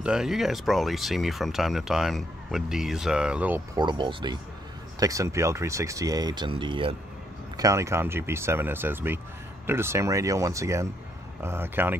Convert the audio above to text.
You guys probably see me from time to time with these little portables, the Tecsun PL368 and the CountyComm GP7 SSB. They're the same radio once again. County.